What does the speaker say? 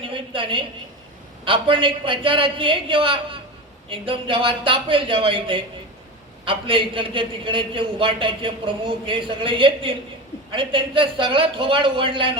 निमित्ताने आपण एक प्रचाराची एक जेव्हा एकदम जेव्हा तापेल, जेव्हा इथे आपले इकडचे तिकडेचे उबाठाचे प्रमुख हे सगळे येतील आणि त्यांचं सगळं थोबाड उघडल्यानंतर.